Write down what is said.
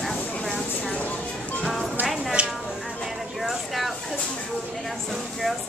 I'm from Brownstown. Right now, I'm at a Girl Scout cookie booth, and I'm selling Girl